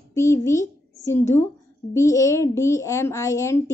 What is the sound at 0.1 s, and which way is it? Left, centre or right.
A woman's voice, centre.